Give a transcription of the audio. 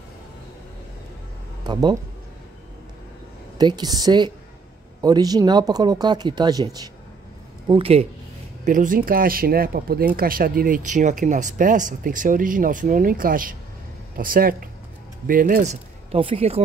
Tá bom? Tem que ser original para colocar aqui, tá, gente? Por quê? Pelos encaixes, né? Para poder encaixar direitinho aqui nas peças, tem que ser original, senão não encaixa. Tá certo? Beleza? Então fique com